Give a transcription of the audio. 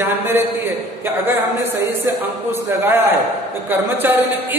ध्यान में रहती है कि अगर हमने सही से अंकुश लगाया है तो कर्मचारी ने।